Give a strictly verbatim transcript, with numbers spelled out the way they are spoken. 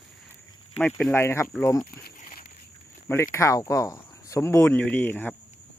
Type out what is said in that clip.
ไม่เป็นไรนะครับ ล้ม เมล็ดข้าวก็สมบูรณ์อยู่ดีนะครับ